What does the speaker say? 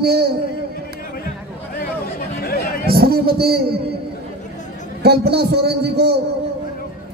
श्रीमती कल्पना सोरेन जी को।